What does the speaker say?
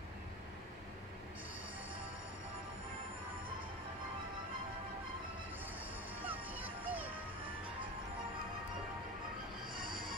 That can't be!